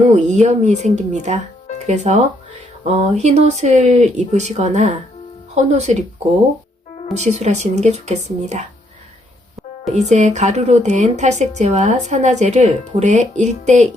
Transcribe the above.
이염이 생깁니다. 그래서 흰 옷을 입으시거나 헌 옷을 입고 시술하시는 게 좋겠습니다. 이제 가루로 된 탈색제와 산화제를 볼에 1대